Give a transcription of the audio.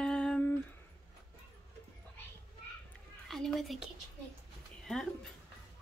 I know where the kitchen is. Yep.